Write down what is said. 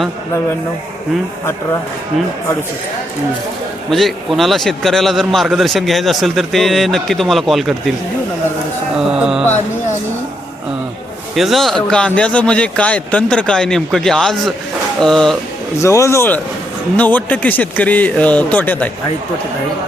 99 18 68. म्हणजे कोणाला शेतकऱ्याला जर मार्गदर्शन घ्यायचं असेल तर ते नक्की तुम्हाला कॉल करतील. देऊ ना मार्गदर्शन, फक्त पाणी आणि याचं कांद्याचं म्हणजे काय तंत्र काय नेमकं, की आज जवळजवळ 90% शेतकरी तोट्यात आहे. आहे, तोट्यात आहे.